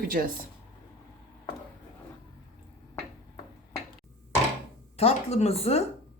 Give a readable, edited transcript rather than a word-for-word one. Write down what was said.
Yapacağız. Tatlımızı.